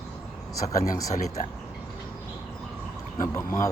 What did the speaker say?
Sa kanyang salita. Na mga